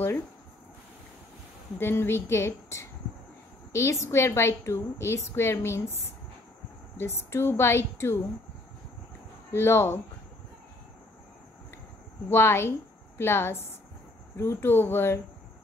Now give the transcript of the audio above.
Then we get a square by 2. A square means this 2 by 2 log y plus root over.